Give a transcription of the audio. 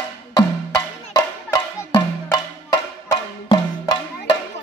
(no speech)